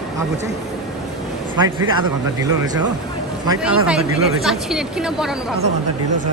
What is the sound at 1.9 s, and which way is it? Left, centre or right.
A woman's voice, centre.